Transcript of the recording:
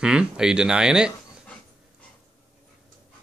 Are you denying it?